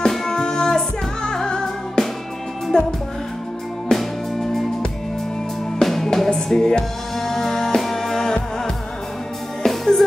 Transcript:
Дома. Если я.